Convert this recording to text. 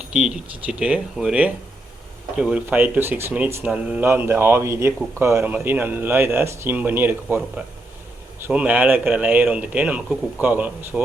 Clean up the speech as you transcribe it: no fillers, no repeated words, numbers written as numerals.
இடிச்சிட்டு ஒரு 5 to 6 minutes நல்லா அந்த ஆவியிலே குக் ஆகிற மாதிரி நல்லா இதை ஸ்டீம் பண்ணி எடுக்க போகிறப்ப. ஸோ மேலே இருக்கிற லேயர் வந்துட்டு நமக்கு குக் ஆகணும். ஸோ.